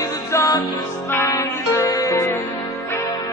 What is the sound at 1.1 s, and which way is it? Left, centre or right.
Music, left.